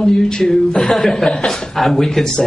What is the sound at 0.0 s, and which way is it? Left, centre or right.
A woman's voice, centre.